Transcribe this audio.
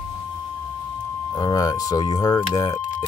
All right, so you heard that.